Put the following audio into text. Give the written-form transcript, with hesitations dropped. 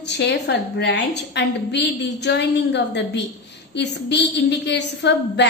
Che for branch and B disjoining of the B. Is B indicates for